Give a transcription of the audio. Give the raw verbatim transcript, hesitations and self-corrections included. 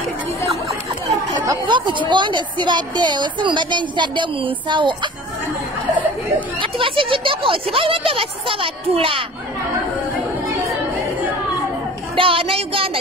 Okuba ku kikonde sibaddeewo, simu mbadde ngitadde mu nsawo. Kati bakigiddeko ki? Balibadde bakisabattula. Dda Bannayuganda.